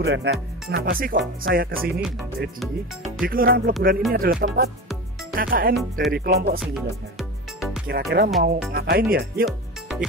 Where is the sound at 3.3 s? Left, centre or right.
Right.